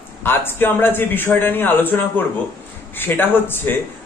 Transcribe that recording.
আজকে আমরা যে বিষয়টা নিয়ে আলোচনা করব সেটা হচ্ছে